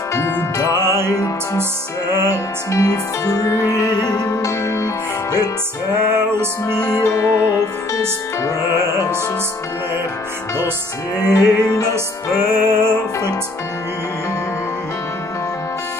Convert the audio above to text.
Who died to set me free. It tells me of his precious blood, the stained us perfect clean.